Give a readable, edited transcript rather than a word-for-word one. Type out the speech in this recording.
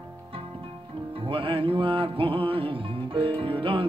When you are born, you don't.